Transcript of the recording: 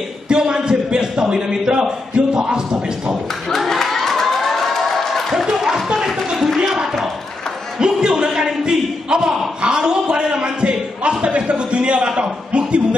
त्यो मान्छे व्यस्त होइन मित्र, त्यो त अस्तव्यस्त हो। र त्यो अस्तव्यस्तको दुनियाँबाट मुक्ति हुनका निम्ति अब हार्डवर्क गरेर मान्छे अस्तव्यस्तको दुनियाँबाट मुक्ति हुँदैन।